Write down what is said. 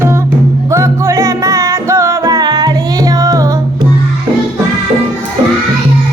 ગોકુળમાં ગોવાળિયો.